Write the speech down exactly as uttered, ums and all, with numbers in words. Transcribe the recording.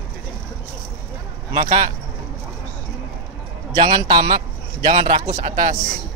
Maka jangan tamak, jangan rakus atas.